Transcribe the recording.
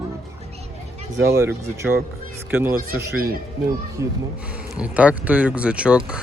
Взяла рюкзачок, скинула все, що їй необхідно. І так той рюкзачок.